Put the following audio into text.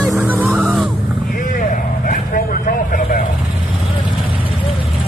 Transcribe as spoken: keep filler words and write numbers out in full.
Yeah, that's what we're talking about.